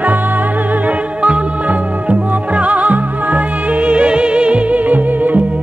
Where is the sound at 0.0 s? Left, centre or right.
Right.